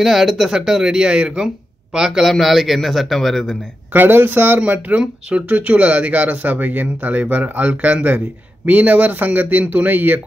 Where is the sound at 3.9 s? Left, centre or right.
Right.